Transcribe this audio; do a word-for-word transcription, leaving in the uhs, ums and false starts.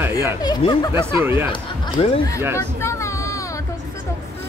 Yeah. Me? That's true. Yes. Really? Yes. 맞잖아. 덕수 덕수.